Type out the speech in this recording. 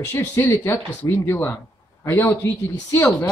Вообще все летят по своим делам. А я вот, видите ли, сел, да,